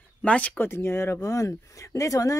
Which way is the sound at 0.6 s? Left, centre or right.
Left.